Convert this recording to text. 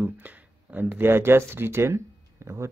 And they are just written. What?